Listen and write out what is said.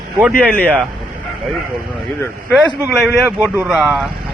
போட்டியா இல்லையா? ஃபேஸ்புக் லைவ்லயே போட்டு விட்றா.